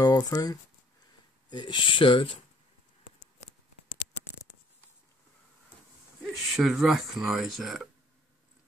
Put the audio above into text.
Mobile phone, it should recognise it.